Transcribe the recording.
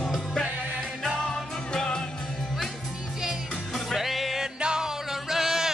Band on the run. Where's DJ? Band on the run.